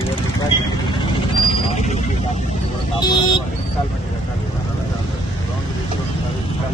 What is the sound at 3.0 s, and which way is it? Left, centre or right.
Vehicle, centre.